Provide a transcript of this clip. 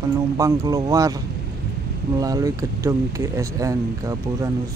Penumpang keluar melalui gedung GSN Gapura.